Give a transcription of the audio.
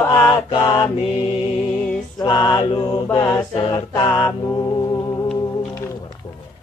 Kami selalu besertamu.